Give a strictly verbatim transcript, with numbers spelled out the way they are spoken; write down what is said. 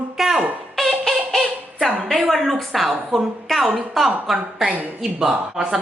เก้า เอ๊ะเอ๊ะเอ๊ะจำได้ว่าลูกสาวคนเก้านี่ต้องก่อนแต่งอีบ่อส